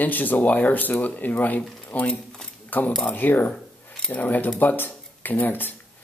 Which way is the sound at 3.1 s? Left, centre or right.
Left.